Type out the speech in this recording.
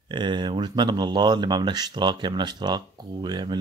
ونتمنى من الله اللي ما عملناش اشتراك يعملنا اشتراك ويعمل.